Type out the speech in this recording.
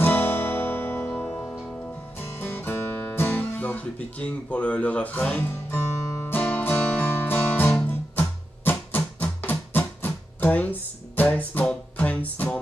Donc le picking pour le refrain. Pince, baisse mon